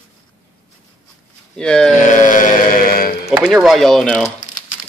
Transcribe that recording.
Yay! Open your raw yellow now.